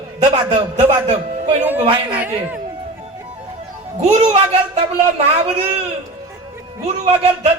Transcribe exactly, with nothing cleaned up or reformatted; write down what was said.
ધબાધબ ધબાધબ, કોઈનું ઊંઘવાય ના દે. ગુરુ વગર તબલો નાવર, ગુરુ વગર.